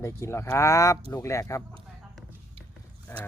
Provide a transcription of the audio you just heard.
ได้กินแล้วครับ ลูกแรกครับ